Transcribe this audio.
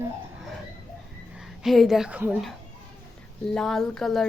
এই দেখুন লাল কালার।